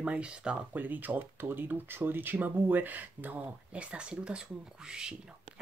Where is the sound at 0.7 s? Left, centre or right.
Right; by 5.1 s centre.